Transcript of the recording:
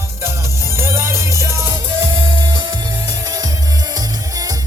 Que la.